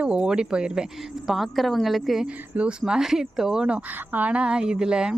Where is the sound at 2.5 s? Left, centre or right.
Right.